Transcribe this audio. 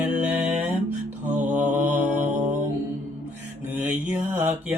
แหลมทอง เหนื่อยยาก